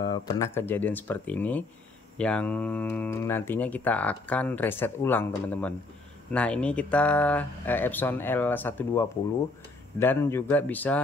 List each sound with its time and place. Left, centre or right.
0.0 s speech: centre